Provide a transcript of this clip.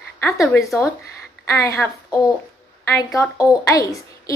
After result, I got all A's.